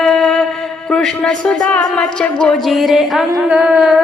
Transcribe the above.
कृष्ण सुदामाचे गोजिरे अंग.